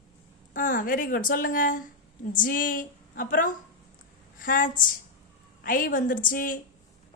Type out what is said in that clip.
Very good. சொல்லுங்கள். G, அப்புறம் H, ஐ வந்துருச்சு.